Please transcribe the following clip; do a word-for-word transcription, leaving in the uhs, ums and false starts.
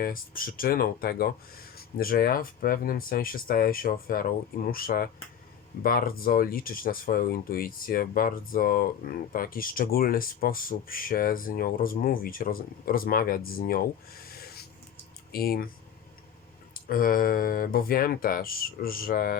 Jest przyczyną tego, że ja w pewnym sensie staję się ofiarą i muszę bardzo liczyć na swoją intuicję, bardzo mm, taki szczególny sposób się z nią rozmówić, roz, rozmawiać z nią. I yy, bo wiem też, że